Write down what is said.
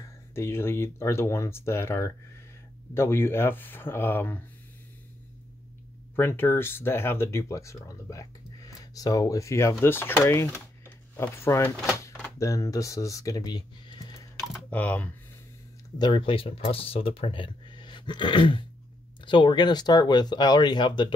They usually are the ones that are WF printers that have the duplexer on the back. So if you have this tray up front, then this is going to be the replacement process of the printhead. So we're going to start with, I already have the